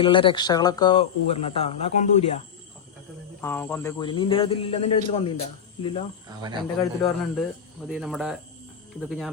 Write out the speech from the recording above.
രക്ഷകളൊക്കെ ഊരണട്ടാ. ആ കൊന്തൂരിയാ? ആ കൊന്തക്കൂരി. നിന്റെ കഴുത്തിലില്ല? നിന്റെ കഴുത്തിൽ കൊന്തയുണ്ടാ? ഇല്ലല്ലോ. എന്റെ കഴുത്തിൽ പറഞ്ഞിട്ടുണ്ട്. അത് നമ്മുടെ ഇതൊക്കെ ഞാൻ.